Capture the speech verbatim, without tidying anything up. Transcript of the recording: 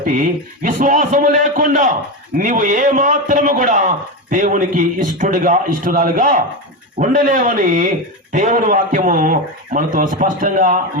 విశ్వాసము లేకుండా నీవు ఏ మాత్రము కూడా దేవునికి ఇష్టడుగా, ఇష్టరాలుగా ఉండలేవని దేవుని వాక్యము మనతో స్పష్టంగా.